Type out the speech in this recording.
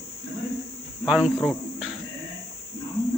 Palm fruit.